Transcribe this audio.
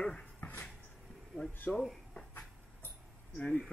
Like so. And you